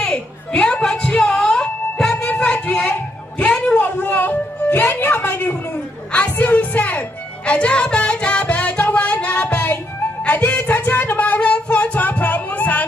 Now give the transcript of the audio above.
Due kwakyi o, dɛm fa due, due ne wɔwuo, due ne amanehunu, asew sɛ, ɛgya ba agya ba agya wa na abai, ɛde tɛkyɛ no ma awɛmfoɔ to apra mu nsa.